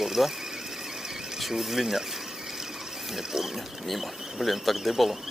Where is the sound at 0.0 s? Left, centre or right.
Centre.